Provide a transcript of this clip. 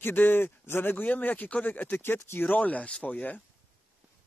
Kiedy zanegujemy jakiekolwiek etykietki, role swoje,